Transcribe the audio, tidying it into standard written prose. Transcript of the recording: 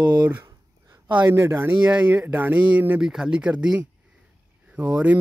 और आ इन्हें ढाणी है, ये ढाणी इन्हें भी खाली कर दी। और।